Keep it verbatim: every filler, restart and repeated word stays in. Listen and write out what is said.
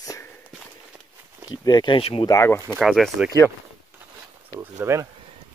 Que, é, que a gente muda a água, no caso essas aqui, ó. Vocês tá vendo?